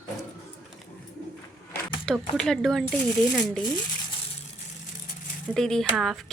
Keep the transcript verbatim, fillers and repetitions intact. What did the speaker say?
తొక్కుడు లడ్డు అంటే ఇదేనండి. అంటే ఇది హాఫ్.